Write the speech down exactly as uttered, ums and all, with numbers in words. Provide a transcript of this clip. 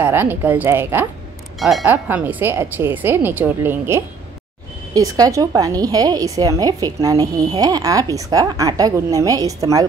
सारा निकल जाएगा। और अब हम इसे अच्छे से निचोड़ लेंगे। इसका जो पानी है इसे हमें फेंकना नहीं है, आप इसका आटा गूंदने में इस्तेमाल।